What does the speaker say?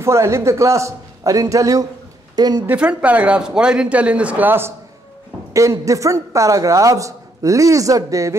Before I leave the class, I didn't tell you, in different paragraphs, what I didn't tell you in this class, in different paragraphs, Lisa Davis.